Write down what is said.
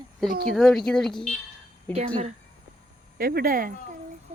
ഇടുക്കി, ഇത് ഇടുക്കി, ഇത് ഇടുക്കി, ഇടുക്കി. എവിടെ?